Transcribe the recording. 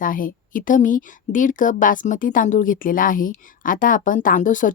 आहे. इथं मी 1.5 कप बासमती तांदूळ घेतलेला आहे. आता आपण तांदूळ स्वच्छ